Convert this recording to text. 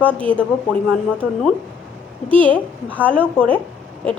দিয়ে দেবো পরিমাণ মতো নুন। দিয়ে ভালো করে এটা।